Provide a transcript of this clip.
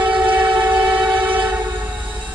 (no speech)